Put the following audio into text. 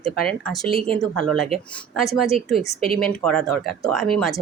পারেন, আসলেই কিন্তু ভালো লাগে। মাঝে মাঝে একটু এক্সপেরিমেন্ট করা দরকার। তো আমি মাঝে